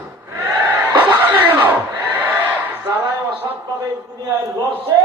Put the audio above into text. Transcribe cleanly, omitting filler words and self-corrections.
কথা কেন? যারাই অসৎভাবে দুনিয়ায় লড়ছে।